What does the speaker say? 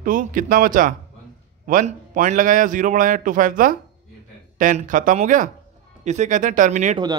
2, कितना बचा 1, पॉइंट लगाया, 0 बढ़ाया, 2 5 ज़ा 10, खत्म हो गया। इसे कहते हैं टर्मिनेट हो जाना।